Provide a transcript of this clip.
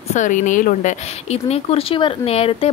സെറീനയിലുണ്ട്. ഇതിനെക്കുറിച്ച് ഇവർ നേരത്തെ